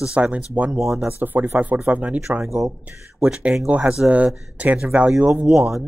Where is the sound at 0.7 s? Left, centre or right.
Centre.